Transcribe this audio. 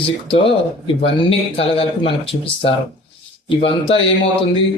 మ్యూజిక్తో ఇవన్నీ కలగలిపి మనకు చూపిస్తారు. ఇవంతా ఏమవుతుంది?